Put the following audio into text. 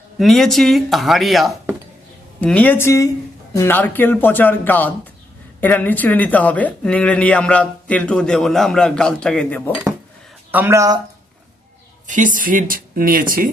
নিয়েছি হাঁড়িয়া, নিয়েছি নারকেল পচার গাদ, এটা নিচড়ে নিতে হবে। নিংড়ে নিয়ে আমরা তেলটুকু দেবো না, আমরা গাদটাকে দেব। আমরা ফিশ ফিড নিয়েছি।